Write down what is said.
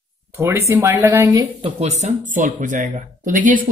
थोड़ी सी माइंड लगाएंगे तो क्वेश्चन सॉल्व हो जाएगा। तो देखिए इस